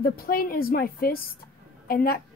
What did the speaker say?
The plane is my fist, and that